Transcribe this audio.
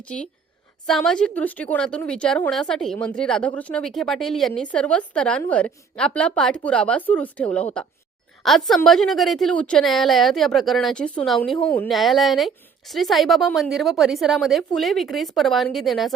सामाजिक दृष्टिकोनातून विचार होण्यासाठी मंत्री राधाकृष्ण विखे पाटील यांनी सर्व स्तरांवर आपला पाठपुरावा सुरूच ठेवला होता. आज संभाजीनगर येथील उच्च न्यायालयात या प्रकरणाची सुनावणी होऊन न्यायालयाने श्री साईबाबा मंदिर व परिसरामध्ये फुले विक्रीस परवानगी देण्याचा.